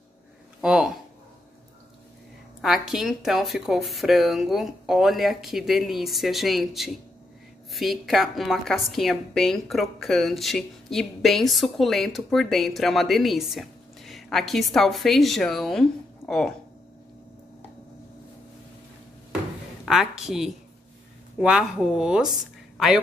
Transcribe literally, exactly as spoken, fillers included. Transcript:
Ó. Aqui, então, ficou o frango. Olha que delícia, gente. Fica uma casquinha bem crocante e bem suculento por dentro, é uma delícia. Aqui está o feijão, ó. Aqui o arroz. Aí eu